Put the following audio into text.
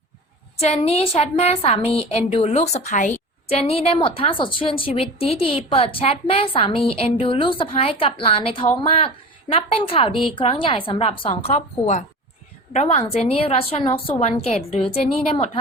เจนนี่แชทแม่สามีเอ็นดูลูกสะใภ้เจนนี่ได้หมดถ้าสดชื่นชีวิตดีๆ เปิดแชทแม่สามีเอ็นดูลูกสะใภ้กับหลานในท้องมาก นับเป็นข่าวดีครั้งใหญ่สำหรับสองครอบครัว ระหว่างเจนนี่รัชนกสุวรรณเกตหรือเจนนี่ได้หมดถ้า